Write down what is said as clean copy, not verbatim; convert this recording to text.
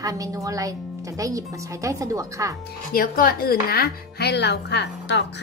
ทานเมนูอะไรจะได้หยิบมาใช้ได้สะดวกค่ะ เดี๋ยวก่อนอื่นนะ ให้เราค่ะตอกไข่